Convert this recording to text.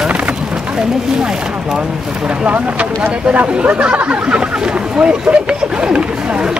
ไปไม่ที่ไหนค่ะ ร้อน ร้อน ร้อนตัวดำ